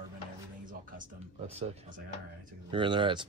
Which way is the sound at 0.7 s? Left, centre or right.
Right.